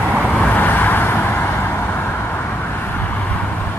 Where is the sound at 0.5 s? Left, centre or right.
Left.